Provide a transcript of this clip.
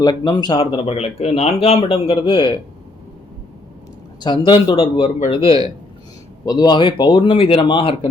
லக்னம் சார்ந்த நபர்களுக்கு நான்காம் இடம்ங்கிறது சந்திரன் தொடர்பு வரும் பொழுது பொதுவாகவே பௌர்ணமி தினமாக இருக்க.